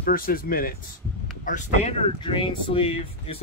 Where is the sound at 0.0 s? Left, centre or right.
Left.